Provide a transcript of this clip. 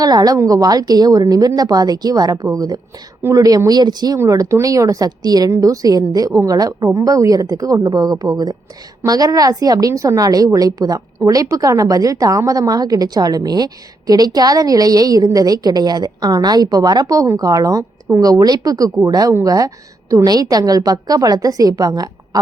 உங்களால் உங்கள் வாழ்க்கையை ஒரு நிமிர்ந்த பாதைக்கு வரப்போகுது. உங்களுடைய முயற்சி, உங்களோட துணையோட சக்தி ரெண்டும் சேர்ந்து உங்களை ரொம்ப உயரத்துக்கு கொண்டு போக போகுது. மகர ராசி அப்படின்னு சொன்னாலே உழைப்பு தான். உழைப்புக்கான பதில் தாமதமாக கிடைச்சாலுமே கிடைக்காத நிலையே இருந்ததே கிடையாது. ஆனால் இப்போ வரப்போகும் காலம் உங்கள் உழைப்புக்கு கூட உங்கள் துணை தங்கள் பக்க பலத்தை சேர்ப்பாங்க.